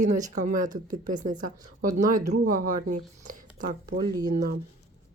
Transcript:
Жіночка в мене тут підписниця. Одна і друга гарні. Так, Поліна.